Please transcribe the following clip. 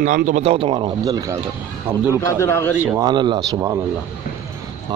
નામ તો બતાવો તમારો. અબ્દુલ કાદર. અબ્દુલ કાદર. સુભાન અલ્લાહ, સુભાન અલ્લાહ.